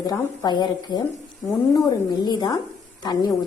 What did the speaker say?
Gram பயருக்கு 300 milli தான் தண்ணி.